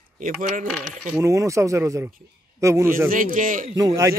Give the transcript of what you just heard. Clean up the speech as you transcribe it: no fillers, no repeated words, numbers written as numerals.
E fără număr. 1-1 sau 0-0? 1-0. 10. Nu, ai.